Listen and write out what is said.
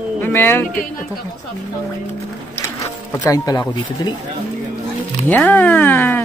Memel, pagkain pala ako dito. Dali. Yan.